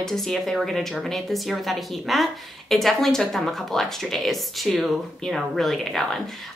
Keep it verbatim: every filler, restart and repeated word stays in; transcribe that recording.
To see if they were gonna germinate this year without a heat mat. It definitely took them a couple extra days to, you know, really get going.